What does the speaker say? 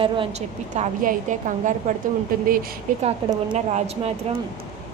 అని చెప్పి కావ్య అయితే కంగారు పడుతూ ఉంటుంది. ఇక అక్కడ ఉన్న రాజ్ మాత్రం.